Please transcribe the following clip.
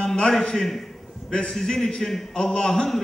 İnananlar için ve sizin için Allah'ın.